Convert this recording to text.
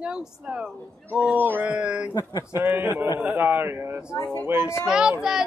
No slow. Boring. Same old Darius, always scoring.